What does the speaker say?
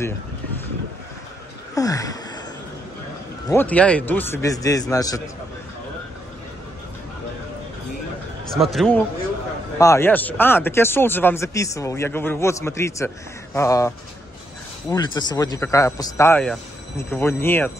Вот я иду себе здесь, значит, смотрю. Так я шел же вам записывал. Я говорю, вот смотрите, улица сегодня какая пустая, никого нет.